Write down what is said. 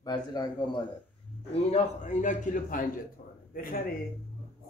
بعضی رنگا مال اینا کیلو 50 تومنه. بخری.